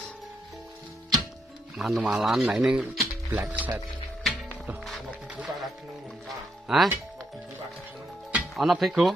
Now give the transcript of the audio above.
Manualan, nah ini black set. Aduh. Hah? Ana bego?